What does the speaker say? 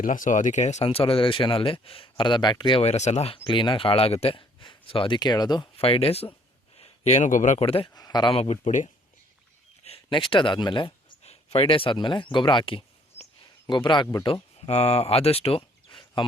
ಇಲ್ಲ. ಸೊ ಅದಕ್ಕೆ ಸನ್ ಸೋಲರೈಸೇಷನಲ್ಲಿ ಅರ್ಧ ಬ್ಯಾಕ್ಟೀರಿಯಾ, ವೈರಸ್ ಎಲ್ಲ ಕ್ಲೀನಾಗಿ ಹಾಳಾಗುತ್ತೆ. ಸೊ ಅದಕ್ಕೆ ಹೇಳೋದು, 5 ಡೇಸ್ ಏನು ಗೊಬ್ಬರ ಕೊಡದೆ ಆರಾಮಾಗಿ ಬಿಟ್ಬಿಡಿ. ನೆಕ್ಸ್ಟ್ ಅದಾದಮೇಲೆ 5 ಡೇಸ್ ಆದಮೇಲೆ ಗೊಬ್ಬರ ಹಾಕಿ. ಗೊಬ್ಬರ ಹಾಕ್ಬಿಟ್ಟು ಆದಷ್ಟು.